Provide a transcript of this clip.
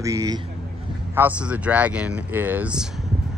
The House of the Dragon is.